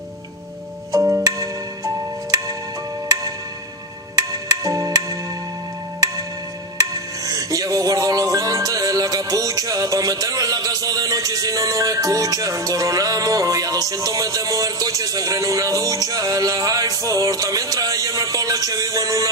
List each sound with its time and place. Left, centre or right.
4.1 s music: right
6.8 s music: right